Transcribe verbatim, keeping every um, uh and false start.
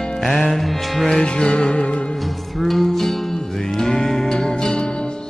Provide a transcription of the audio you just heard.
And treasure through the years.